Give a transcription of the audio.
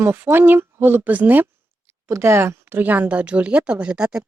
Фоні голубизни буде троянда Джульєта виглядати.